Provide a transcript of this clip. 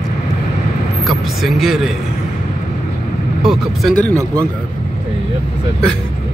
Kapsengere. Oh, Kapsengere inakuanga wapi? Eh, hapo sasa.